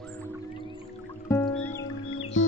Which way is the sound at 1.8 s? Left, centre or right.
Left.